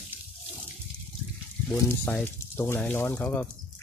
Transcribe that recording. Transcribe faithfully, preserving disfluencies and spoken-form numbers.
บนใส่ตรงไหนร้อนเขาก็